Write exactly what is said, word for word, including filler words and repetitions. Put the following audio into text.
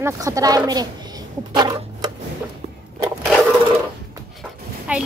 खतरा है मेरे ऊपर।